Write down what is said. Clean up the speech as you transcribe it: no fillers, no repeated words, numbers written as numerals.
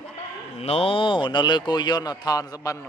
ណូ នៅលើគោយន្តថនសុបិន។